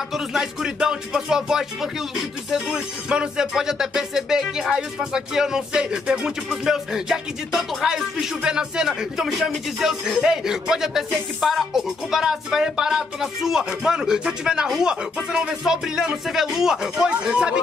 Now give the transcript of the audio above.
Todos na escuridão, tipo a sua voz, tipo aquilo que tu seduz. Mano, cê pode até perceber que raios faço aqui, eu não sei. Pergunte pros meus, já que de tanto raios fiz chover na cena, então me chame de Zeus. Ei, pode até ser que para ou comparar, cê vai reparar, tô na sua. Mano, se eu tiver na rua, você não vê sol brilhando, cê vê lua. Pois sabe.